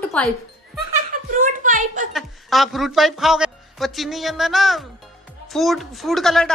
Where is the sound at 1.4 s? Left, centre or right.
Right.